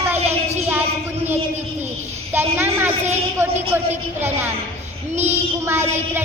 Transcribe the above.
यांची आज पुण्यतिथी, त्यांना माझे कोटी कोटी प्रणाम. मी कुमारी.